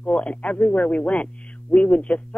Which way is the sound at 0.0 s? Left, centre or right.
Left.